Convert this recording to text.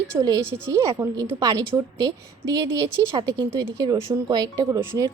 চলে এসেছি। এখন কিন্তু পানি ঝরতে দিয়ে দিয়েছি, সাথে কিন্তু এদিকে রসুন কয়েকটা রসুনের।